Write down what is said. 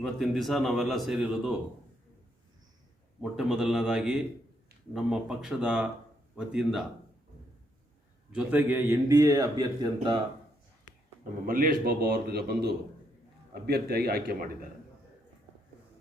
ಇವತ್ತಿನ ದಿವಸ ನಾವೆಲ್ಲ ಸೇರಿರೋದು ಮೊಟ್ಟ ಮೊದಲನೇದಾಗಿ ನಮ್ಮ ಪಕ್ಷದ ವತಿಯಿಂದ, ಜೊತೆಗೆ NDA ಅಭ್ಯರ್ಥಿ ಅಂತ ನಮ್ಮ ಮಲ್ಲೇಶ್ ಬಾಬು ಅವ್ರಿಗೆ ಬಂದು ಅಭ್ಯರ್ಥಿಯಾಗಿ ಆಯ್ಕೆ ಮಾಡಿದ್ದಾರೆ.